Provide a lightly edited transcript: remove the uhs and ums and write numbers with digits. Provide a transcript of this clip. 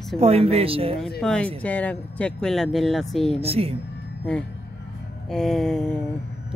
Poi invece. E poi c'è quella della sera. Sì.